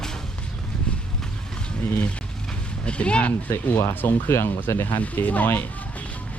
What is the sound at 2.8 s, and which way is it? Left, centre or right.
Speech, left.